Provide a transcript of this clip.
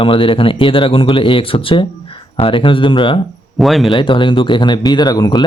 আমাদের এখানে এ দ্বারা গুণ করলে এ এক্স হচ্ছে, আর এখানে যদি আমরা ওয়াই মেলাই তাহলে কিন্তু এখানে বি দ্বারা গুণ করলে।